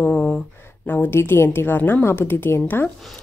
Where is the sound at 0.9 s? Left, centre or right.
Left.